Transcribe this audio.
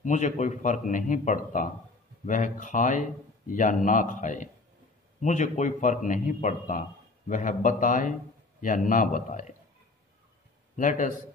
मुझे कोई फ़र्क नहीं पड़ता वह खाए या ना खाए। मुझे कोई फ़र्क नहीं पड़ता वह बताए या ना बताए। Let us